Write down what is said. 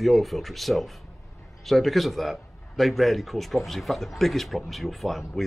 The oil filter itself. So because of that, they rarely cause problems. In fact, the biggest problems you'll find with